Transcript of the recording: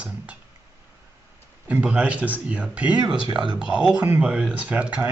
Sind. Im Bereich des ERP, was wir alle brauchen, weil es fährt kein